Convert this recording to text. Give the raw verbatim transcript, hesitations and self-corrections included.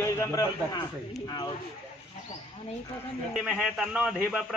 తన్నో దీప.